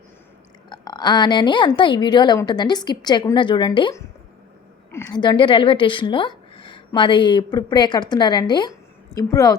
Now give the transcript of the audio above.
అని అంతా ఈ వీడియోలో ఉంటుందండి, స్కిప్ చేయకుండా చూడండి. ఇదండి రైల్వే స్టేషన్లో మాది ఇప్పుడిప్పుడే కడుతున్నారండి, ఇంప్రూవ్.